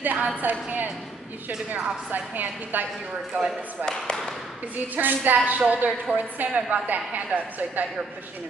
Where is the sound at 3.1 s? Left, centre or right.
Right.